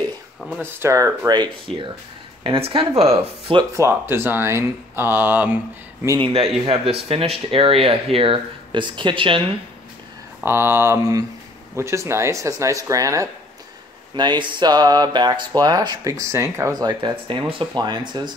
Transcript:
I'm going to start right here. And it's kind of a flip-flop design, meaning that you have this finished area here, this kitchen, which is nice, has nice granite, nice backsplash, big sink, I always like that, stainless appliances.